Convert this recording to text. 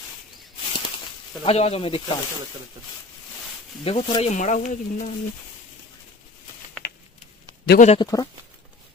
आ जाओ आ जाओ, मैं देखता हूँ। चलो चलो चलो। देखो थोड़ा ये मरा हुआ है कि जिंदा है? देखो जाके थोड़ा।